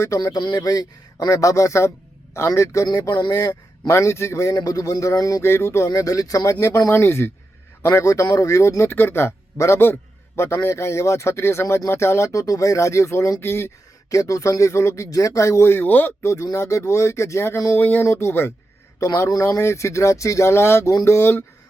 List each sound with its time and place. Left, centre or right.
0.3 s a man's voice: left
2.8 s speech: left
4.5 s speech: left
5.4 s a man's voice: left
5.9 s a man's voice: left
14.1 s a man's voice: left
16.2 s a man's voice: left
17.7 s a man's voice: left